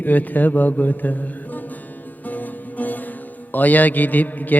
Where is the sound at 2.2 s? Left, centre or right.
Left.